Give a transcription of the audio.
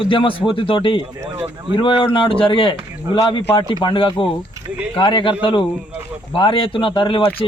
ఉద్యమ స్ఫూర్తితోటి 27 నాడు జరిగే గులాబీ పార్టీ పండుగకు కార్యకర్తలు భారీ ఎత్తున తరలివచ్చి.